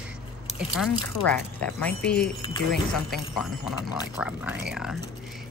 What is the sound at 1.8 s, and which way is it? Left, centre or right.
Speech, centre.